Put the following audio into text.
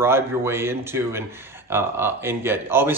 Bribe your way into and get. Obviously,